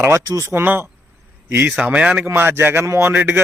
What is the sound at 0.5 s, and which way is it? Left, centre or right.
Speech, right.